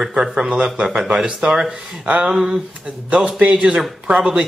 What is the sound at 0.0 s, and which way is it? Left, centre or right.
Speech, centre.